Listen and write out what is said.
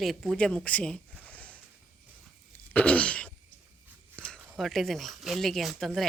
ಪೂಜೆ ಮುಗಿಸಿ ಹೊರಟಿದ್ದೀನಿ. ಎಲ್ಲಿಗೆ ಅಂತಂದರೆ.